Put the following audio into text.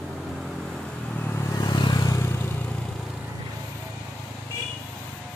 (no speech)